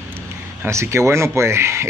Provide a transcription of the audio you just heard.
Así que bueno, pues.